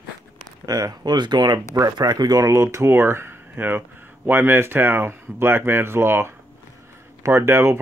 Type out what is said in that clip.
Yeah, we'll just go on practically go on a little tour. You know, white man's town, black man's law. Part devil,